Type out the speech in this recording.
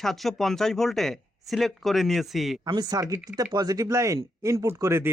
750 ভোল্টে সিলেক্ট করে নিয়েছি। আমি সার্কিটটিতে positive line input করে দিই।